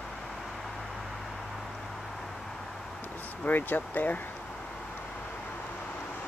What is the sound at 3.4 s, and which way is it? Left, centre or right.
Speech, left.